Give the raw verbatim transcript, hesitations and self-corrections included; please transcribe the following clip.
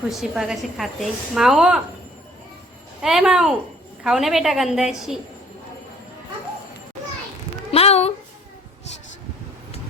खुशी पा कशी खाते. माऊ, ए माऊ, खाऊ ना बेटा, गंध अशी. माऊ.